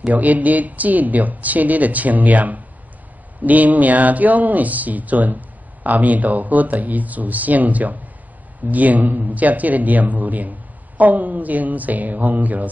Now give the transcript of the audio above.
61日至67日的称念，临命终的时阵，阿弥陀佛就以自性上迎接这个念佛人往生西方极乐。